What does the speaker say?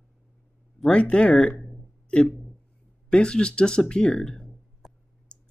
Right there, it basically just disappeared.